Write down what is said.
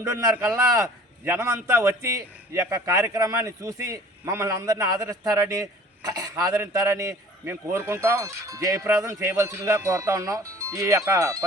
2:30 కల్లా జనమంతా వచ్చి ఈ యొక్క కార్యక్రమాన్ని చూసి మమ్మల్ని అందరినీ ఆదరిస్తారని మేము కోరుకుంటాం. జయప్రదం చేయవలసిందిగా కోరుతా ఉన్నాం. ఈ యొక్క.